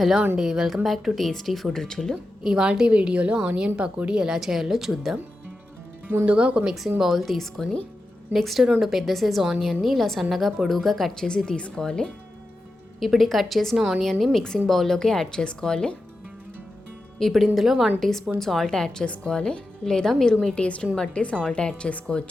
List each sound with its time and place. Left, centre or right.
0.3 s speech: centre
0.9 s a woman's voice: centre
2.4 s a woman's voice: centre
6.2 s a woman's voice: right
7.0 s a woman's voice: centre
11.3 s speech: centre
13.0 s a woman's voice: centre
13.7 s speech: centre
14.0 s a woman's voice: centre
17.2 s a woman's voice: centre
19.0 s a woman's voice: left
20.6 s a woman's voice: left